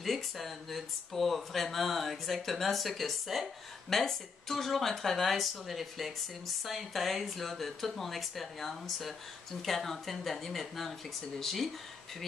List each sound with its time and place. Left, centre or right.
0.0 s speech: centre
3.9 s speech: centre